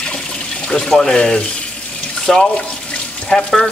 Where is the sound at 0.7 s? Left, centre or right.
Centre.